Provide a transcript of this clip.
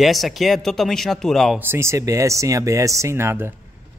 E essa aqui é totalmente natural, sem CBS, sem ABS, sem nada.